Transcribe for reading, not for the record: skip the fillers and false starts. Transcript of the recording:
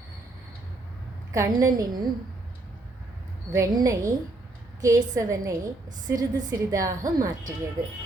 கண்ணனின் வெண்ணெய் கேசவனை சிறிது சிறிதாக மாற்றியது.